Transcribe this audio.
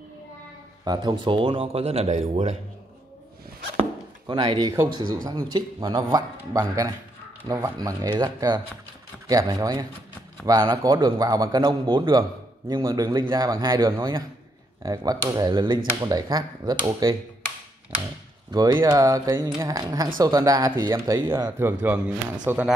Và thông số nó có rất là đầy đủ ở đây. Con này thì không sử dụng giắc trích mà nó vặn bằng cái này, nó vặn bằng cái giắc kẹp này các bác nhé. Và nó có đường vào bằng Canon 4 đường, nhưng mà đường link ra bằng 2 đường thôi nhé. Đấy, các bác có thể là link sang con đẩy khác rất ok. Đấy. Với cái hãng Sotanda thì em thấy thường thường những hãng Sotanda.